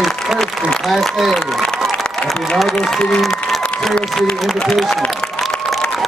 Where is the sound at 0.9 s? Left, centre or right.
Centre.